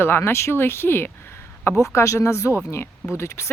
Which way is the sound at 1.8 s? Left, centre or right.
Left.